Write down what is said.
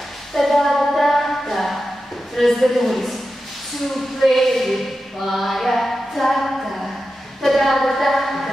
Та-да-да-да-да. Развернулись. To play with fire. Та-та. Та-да-да-да.